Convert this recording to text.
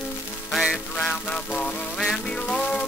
Pass around the bottle and we'll all.